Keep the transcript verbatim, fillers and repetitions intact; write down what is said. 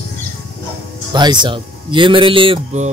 भाई साहब ये मेरे लिए।